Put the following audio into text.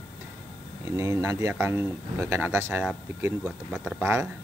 Ini nanti akan bagian atas saya bikin buat tempat terpal.